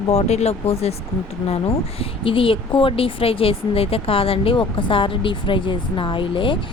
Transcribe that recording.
బాటిల్లో పోసేసుకుంటున్నాను. ఇది ఎక్కువ డీప్ ఫ్రై చేసింది అయితే కాదండి, ఒక్కసారి డీప్ ఫ్రై చేసిన ఆయిలే.